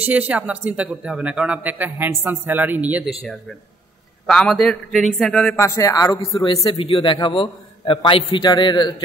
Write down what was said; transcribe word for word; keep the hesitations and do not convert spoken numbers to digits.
এসে আপনার চিন্তা করতে হবে না, কারণ আপনি একটা হ্যান্ডসাম স্যালারি নিয়ে দেশে আসবেন। তো আমাদের ট্রেনিং সেন্টারের পাশে আরও কিছু রয়েছে, ভিডিও দেখাবো। পাইপ ফিটারের।